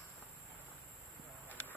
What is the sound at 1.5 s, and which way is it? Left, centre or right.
Clip-clop, left.